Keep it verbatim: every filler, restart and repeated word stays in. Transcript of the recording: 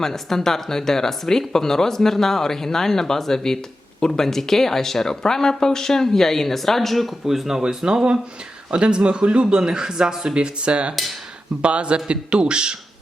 У мене стандартно йде раз в рік, повнорозмірна, оригінальна база від Urban Decay Eyeshadow Primer Potion. Я її не зраджую, купую знову і знову. Один з моїх улюблених засобів — це база під туш.